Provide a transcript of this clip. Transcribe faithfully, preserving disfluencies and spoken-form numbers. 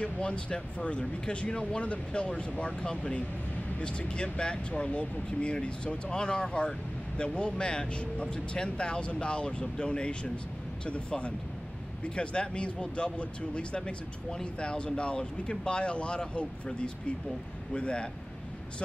It one step further because you know one of the pillars of our company is to give back to our local communities. So it's on our heart that we'll match up to ten thousand dollars of donations to the fund, because that means we'll double it to at least, that makes it twenty thousand dollars. We can buy a lot of hope for these people with that. So.